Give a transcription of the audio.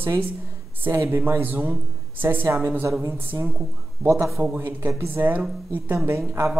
Vocês, CRB mais 1, CSA menos 0,25, Botafogo handicap 0 e também